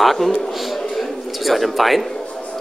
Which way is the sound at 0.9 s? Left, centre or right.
Centre.